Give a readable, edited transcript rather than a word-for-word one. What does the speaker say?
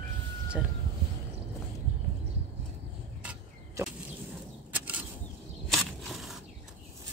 จ้ะ